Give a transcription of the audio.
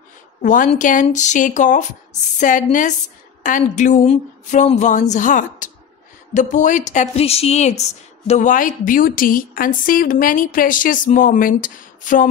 One can shake off sadness and gloom from one's heart. The poet appreciates the white beauty and saved many precious moments from